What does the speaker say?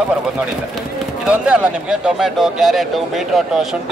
ಬರ್ಬೋದು ನೋಡಿ ಸರ್. ಇದೊಂದೇ ಅಲ್ಲ, ನಿಮಗೆ tomato, carrot, beetroot, ಶುಂಠಿ.